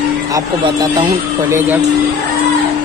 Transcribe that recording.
आपको बताता हूँ कॉलेज अब।